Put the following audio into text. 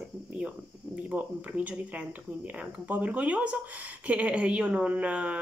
Io vivo in provincia di Trento, quindi è anche un po' vergognoso che io non